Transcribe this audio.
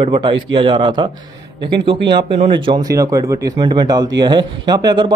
Advertise किया जा रहा था, लेकिन क्योंकि यहाँ पे इन्होंने जॉन सीना को एडवर्टीजमेंट में डाल दिया है। यहाँ पे अगर